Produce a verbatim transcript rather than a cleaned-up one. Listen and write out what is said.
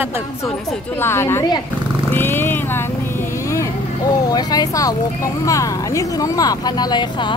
ตึกศูนย์หนังสือจุฬานะ นี่ร้านนี้ โอ้ยใครสาวกน้องหมา นี่คือน้องหมาพันธุ์อะไรคะ?